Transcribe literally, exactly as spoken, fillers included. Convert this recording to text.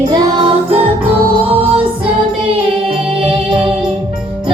రాక కోసమే.